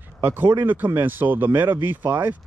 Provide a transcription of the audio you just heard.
According to Commencal, the Meta V5